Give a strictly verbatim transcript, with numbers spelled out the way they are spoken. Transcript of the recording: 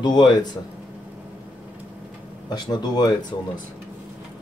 Надувается. Аж надувается у нас.